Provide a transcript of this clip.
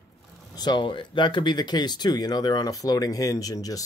So that could be the case too. You know, they're on a floating hinge and just